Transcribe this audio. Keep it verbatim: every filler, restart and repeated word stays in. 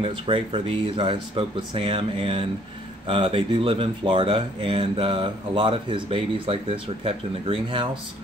That's great for these, I spoke with Sam, and uh, they do live in Florida, and uh, a lot of his babies like this are kept in the greenhouse.